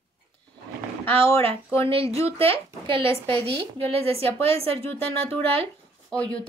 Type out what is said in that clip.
Ahora, con el yute que les pedí, yo les decía, puede ser yute natural o yute.